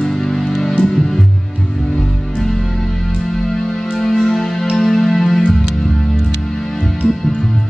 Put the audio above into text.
(no speech)